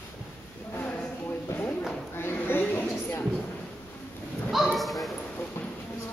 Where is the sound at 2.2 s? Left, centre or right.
Left.